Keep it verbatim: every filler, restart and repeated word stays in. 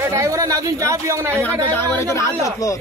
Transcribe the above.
ड्रायव्हरान अजून चहा पिवंक ना. आनी आमच्या ड्रायव्हराचेर हात घातलो.